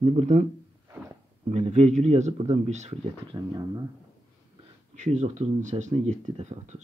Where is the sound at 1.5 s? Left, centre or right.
Right.